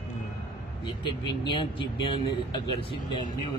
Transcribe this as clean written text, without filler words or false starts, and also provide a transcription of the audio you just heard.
Ñete biñanti bián agarsidañu.